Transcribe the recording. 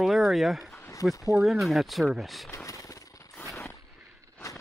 Area with poor internet service.